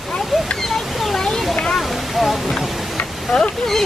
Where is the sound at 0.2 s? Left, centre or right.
Centre.